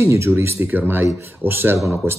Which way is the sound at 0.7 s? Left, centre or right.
Right.